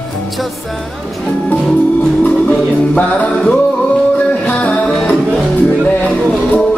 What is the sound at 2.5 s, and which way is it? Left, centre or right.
Music, centre.